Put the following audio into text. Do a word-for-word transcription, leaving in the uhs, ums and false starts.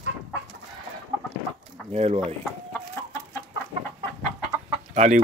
Míralo ahí. Al